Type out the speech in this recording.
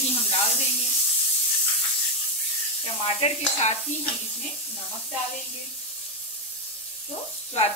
ही हम डाल देंगे। टमाटर के साथ ही हम इसमें नमक डालेंगे। तो स्वाद।